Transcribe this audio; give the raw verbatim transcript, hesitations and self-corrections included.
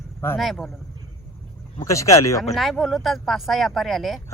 नाही बोलून. मग कसे काय आले व्यापारी? आम्ही नाही बोलवताच पाच सहा व्यापारी आले.